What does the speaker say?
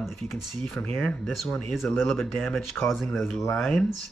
If you can see from here, this one is a little bit damaged, causing those lines.